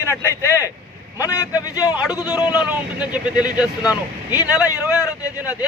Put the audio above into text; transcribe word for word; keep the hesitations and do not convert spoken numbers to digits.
నట్లయితే మన యొక్క విజయం అడుగు దూరంలోనే ఉంటుందని చెప్పి తెలియజేస్తున్నాను. ఈ నెల ఇరవై ఆరో తేదీన.